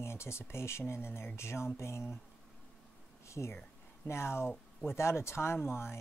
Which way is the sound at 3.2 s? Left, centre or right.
Left.